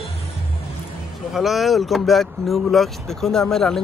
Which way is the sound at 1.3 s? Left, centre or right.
Centre.